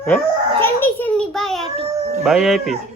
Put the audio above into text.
હે? ઠંડી ઠંડી બાય આપી. બાઈ આપી.